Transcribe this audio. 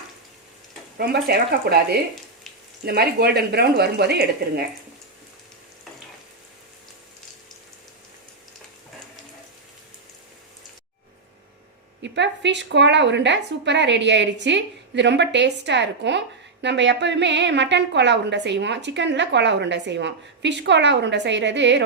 ரொம்ப செவக்கக்கூடாது. இந்த மாதிரி கோல்டன் ப்ரௌன் வரும்போதே எடுத்துருங்க. இப்போ ஃபிஷ் கோலா உருண்டை சூப்பராக ரெடி ஆயிடுச்சு. இது ரொம்ப டேஸ்ட்டாக இருக்கும். நம்ம எப்போவுமே மட்டன் கோலா உருண்டை செய்வோம், சிக்கனில் கோலா உருண்டை செய்வோம். ஃபிஷ் கோலா உருண்டை செய்கிறது.